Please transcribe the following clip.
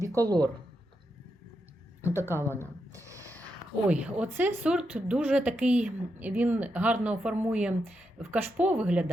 Біколор. Отака вона. Ой, оце сорт дуже такий, він гарно формує в кашпо виглядає.